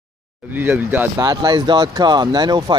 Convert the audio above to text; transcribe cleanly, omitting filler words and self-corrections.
www.batlights.com 905.